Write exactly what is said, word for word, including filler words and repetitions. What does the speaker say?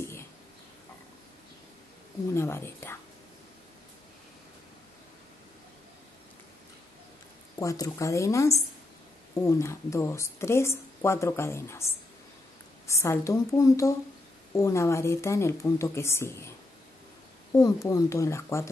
Una vareta. Cuatro cadenas, una, dos, tres, cuatro cadenas. Salto un punto, una vareta en el punto que sigue. Un punto en las cuatro.